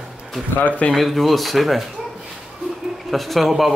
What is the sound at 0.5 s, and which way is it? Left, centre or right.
Speech, left.